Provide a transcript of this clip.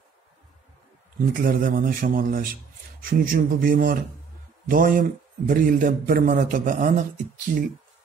Milklarda mana shamollash. Shuning uchun bu bemor doim bir yilda bir marotaba aniq, 2 yil.